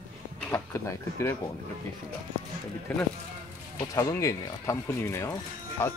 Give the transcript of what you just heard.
다크나이트 드래곤 이렇게 있습니다. 밑에는 더 작은 게 있네요. 단품이네요.